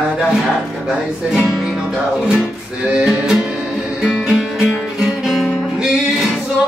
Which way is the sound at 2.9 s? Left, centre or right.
Centre.